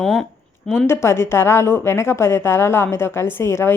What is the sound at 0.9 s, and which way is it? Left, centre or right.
A woman's voice, left.